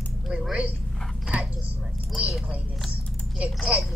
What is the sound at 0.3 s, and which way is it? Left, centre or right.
Speech, centre.